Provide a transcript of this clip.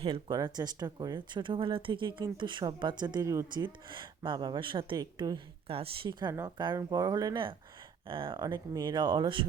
Help করার চেষ্টা করে। ছোটোবেলা থেকে কিন্তু সব বাচ্চাদেরই উচিত মা বাবার সাথে একটু কাজ শেখানো, কারণ বড় হলে না অনেক মেয়েরা অলস।